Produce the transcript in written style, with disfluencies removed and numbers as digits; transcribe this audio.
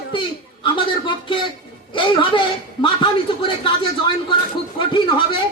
আমাদের পক্ষে এইভাবে মাথা নিচু করে কাজে জয়েন করা খুব কঠিন হবে।